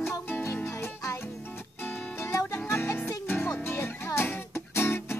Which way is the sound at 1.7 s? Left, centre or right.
Left.